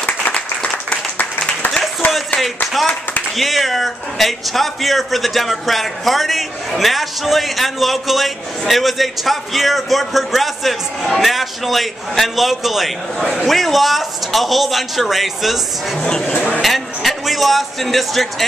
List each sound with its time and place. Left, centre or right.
0.0 s applause: left
2.8 s a man's voice: centre
16.0 s speech: centre
16.6 s a man's voice: centre